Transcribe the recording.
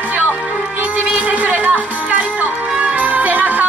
を導いてくれた光と背中。